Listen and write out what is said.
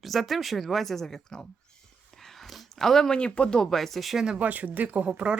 За тим, що відбувається за вікном. Але мені подобається, що я не бачу дикого прориву.